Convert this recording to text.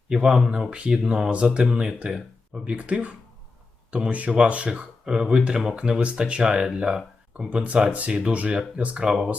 І вам необхідно затемнити об'єктив, тому що ваших витримок не вистачає для компенсації дуже яскравого.